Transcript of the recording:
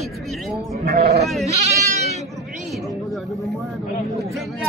تبيع 40.